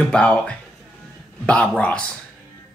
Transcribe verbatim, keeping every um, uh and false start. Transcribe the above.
About Bob Ross.